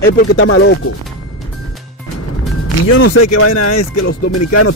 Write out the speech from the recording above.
Es porque está más loco. Y yo no sé qué vaina es que los dominicanos.